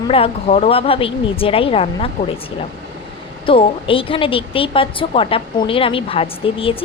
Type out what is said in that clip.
আমরা ঘরোয়াভাবেই নিজেরাই রান্না করেছিলাম। তো এইখানে দেখতেই পাচ্ছ কটা পনির আমি ভাজতে দিয়েছি।